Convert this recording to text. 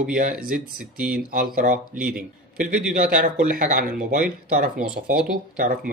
نوبيا Z60 Ultra Leading. في الفيديو ده تعرف كل حاجة عن الموبايل، تعرف مواصفاته، تعرف.